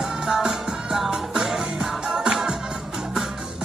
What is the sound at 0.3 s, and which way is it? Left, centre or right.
Music, centre.